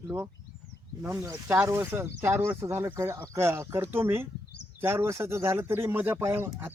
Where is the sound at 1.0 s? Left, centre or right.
Right.